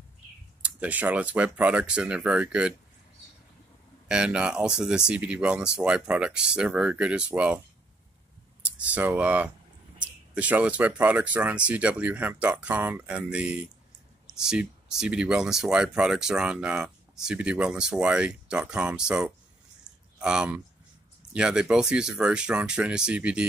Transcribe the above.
The Charlotte's Web products, and they're very good. And also the CBD Wellness Hawaii products, they're very good as well. So the Charlotte's Web products are on cwhemp.com, and the CBD Wellness Hawaii products are on cbdwellnesshawaii.com. So yeah, they both use a very strong strain of CBD.